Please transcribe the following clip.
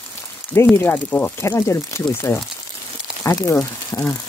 냉이를 가지고 계란전을 부치고 있어요. 아주.